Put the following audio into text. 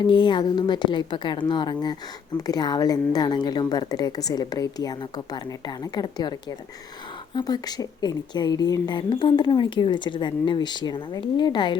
അതൊന്നും പറ്റില്ല, ഇപ്പോൾ കിടന്നുറങ്ങ്, നമുക്ക് രാവിലെ എന്താണെങ്കിലും ബർത്ത്ഡേ ഒക്കെ സെലിബ്രേറ്റ് ചെയ്യാമെന്നൊക്കെ പറഞ്ഞിട്ടാണ് കിടത്തി ഉറക്കിയത്. പക്ഷേ എനിക്ക് ഐഡിയ ഉണ്ടായിരുന്നു 12 മണിക്ക് വിളിച്ചിട്ട് തന്നെ വിഷ് ചെയ്യണം. വലിയ ഡയലോഗ്.